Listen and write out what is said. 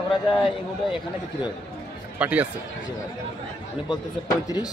করা যায় এগুলো এখানে বিক্রি হবে। পার্টি আছে? জি ভাই, উনি বলতেছে 35।